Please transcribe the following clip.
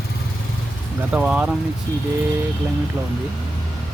గత వారం నుంచి ఇదే క్లైమేట్లో ఉంది.